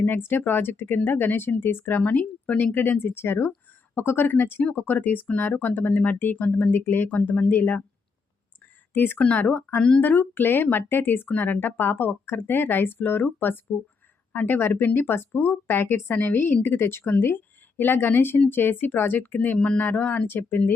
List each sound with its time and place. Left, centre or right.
0.0 s speech: left
8.9 s speech: left